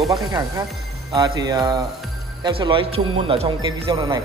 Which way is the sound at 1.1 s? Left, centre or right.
Centre.